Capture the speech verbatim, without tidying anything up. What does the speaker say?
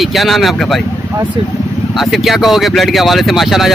क्या नाम है आपका भाई? आसिफ। आसिफ, क्या कहोगे ब्लड के हवाले से? माशाल्लाह।